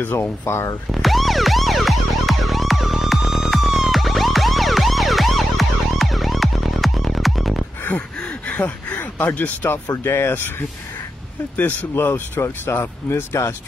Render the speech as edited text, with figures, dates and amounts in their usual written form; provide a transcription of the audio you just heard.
Is on fire. I just stopped for gas at this Love's truck stop, and this guy's